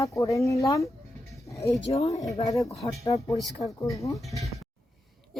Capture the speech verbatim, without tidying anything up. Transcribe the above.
করে নিলাম। এই যে এবারে ঘরটা পরিষ্কার করব।